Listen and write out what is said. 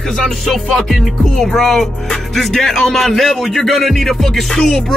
'Cause I'm so fucking cool, bro. Just get on my level. You're gonna need a fucking stool, bro.